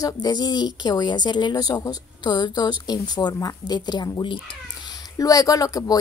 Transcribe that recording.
Decidí que voy a hacerle los ojos todos dos en forma de triangulito. Luego lo que voy